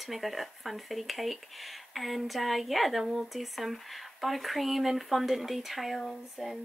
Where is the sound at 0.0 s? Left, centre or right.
Centre.